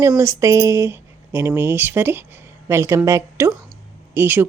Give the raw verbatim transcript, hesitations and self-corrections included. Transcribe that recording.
నమస్తే, నేను మీ Eshwari. Welcome back to Eshu.